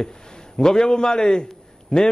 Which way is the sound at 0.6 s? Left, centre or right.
Left.